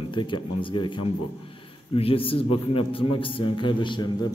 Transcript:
Tek yapmanız gereken bu. Ücretsiz bakım yaptırmak isteyen kardeşlerim de